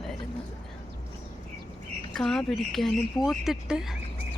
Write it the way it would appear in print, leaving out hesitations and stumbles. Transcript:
വരുന്നത്. കാ പിടിക്കാനും പൂത്തിട്ട്.